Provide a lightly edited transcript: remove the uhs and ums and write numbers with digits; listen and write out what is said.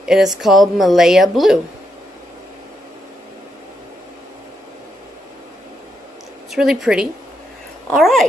It is called Malaya Blue. It's really pretty. All right.